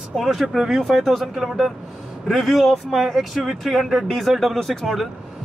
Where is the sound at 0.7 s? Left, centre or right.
Centre.